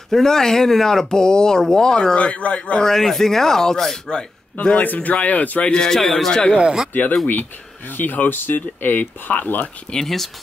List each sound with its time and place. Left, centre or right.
0.1 s speech: centre
2.1 s speech: left
2.8 s speech: centre
4.8 s speech: left
5.7 s speech: centre
6.5 s speech: centre
6.9 s speech: left
9.8 s speech: centre